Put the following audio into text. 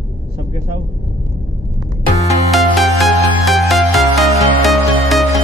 सबके सब।